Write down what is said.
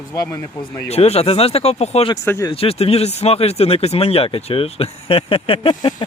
З вами не познайомитися. Чуєш, а ти знаєш такого похоже, кстати, чуєш, ти мені щось смахаєш на якогось маньяка, чуєш?